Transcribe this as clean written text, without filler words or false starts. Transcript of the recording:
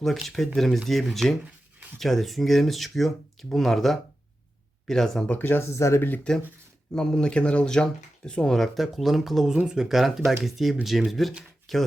Kulak içi pedlerimiz diyebileceğim iki adet süngerimiz çıkıyor ki bunlar da birazdan bakacağız sizlerle birlikte. Hemen bunu da kenara alacağım ve son olarak da kullanım kılavuzumuz ve garanti belgesi diyebileceğimiz bir kağıt.